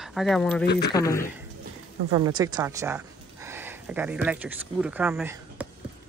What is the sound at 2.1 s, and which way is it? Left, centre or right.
Speech, centre.